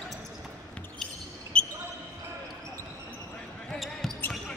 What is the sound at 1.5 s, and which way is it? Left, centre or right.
Basketball bounce, centre.